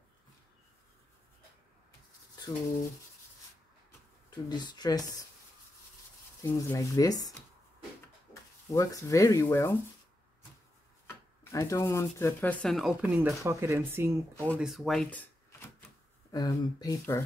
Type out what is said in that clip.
To distress things like this. Works very well. I don't want the person opening the pocket and seeing all this white paper.